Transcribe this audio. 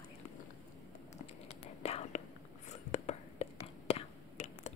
And down flew the bird, and down jumped the